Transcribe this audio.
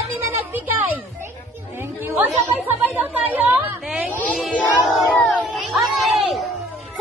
Na nagbigay. Thank you. O, sabay-sabay daw tayo. Thank you. Okay.